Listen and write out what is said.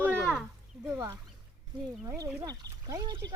இதுவா? ஏய் மயிர இரா கை வச்சு.